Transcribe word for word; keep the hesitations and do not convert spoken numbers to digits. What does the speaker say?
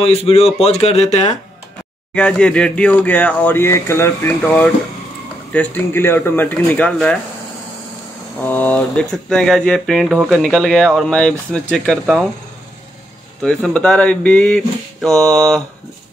इस वीडियो को पॉज कर देते हैं। गाइस ये रेडी हो गया और ये कलर प्रिंट और टेस्टिंग के लिए ऑटोमेटिक निकाल रहा है। और देख सकते हैं गाइस ये प्रिंट होकर निकल गया। और मैं इसमें चेक करता हूँ तो इसमें बता रहा है अभी।